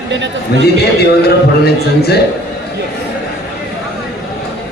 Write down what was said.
म्हणजे ते देवेंद्र फडणवीसांचे.